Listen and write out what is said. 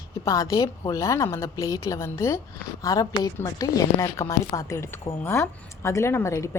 இப்போ அதே போல் நம்ம அந்த பிளேட்டில் வந்து அரை பிளேட் மட்டும் எண்ணெய் இருக்க மாதிரி பார்த்து எடுத்துக்கோங்க. அதில் நம்ம ரெடி.